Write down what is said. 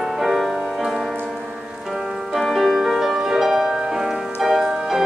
(no speech)